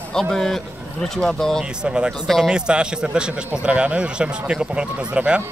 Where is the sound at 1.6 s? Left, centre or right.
Centre.